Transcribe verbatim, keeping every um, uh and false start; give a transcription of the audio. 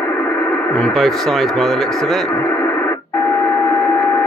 On both sides by the looks of it.